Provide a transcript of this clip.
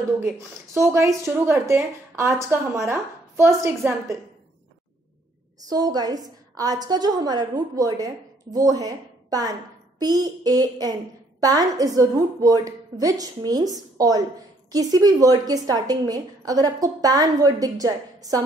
दोगे। So guys, शुरू करते हैं आज का हमारा first example. So guys, आज का जो हमारा रूट वर्ड है वो है pan, PAN। Pan is a root word which means all। किसी भी वर्ड के स्टार्टिंग में अगर आपको पैन वर्ड दिख जाए,